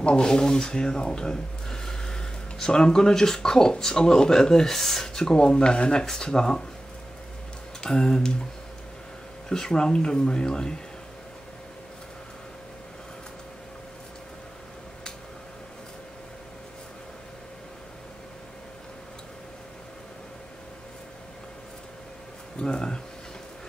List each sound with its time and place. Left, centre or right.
0.0 s speech: left
7.8 s speech: centre
9.5 s speech: centre
22.6 s speech: left